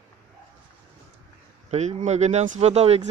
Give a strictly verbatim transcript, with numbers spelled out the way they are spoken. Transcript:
Păi mă gândeam să vă dau exemplu.